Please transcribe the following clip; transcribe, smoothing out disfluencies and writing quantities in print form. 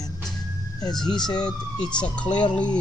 As he said, it's a clearly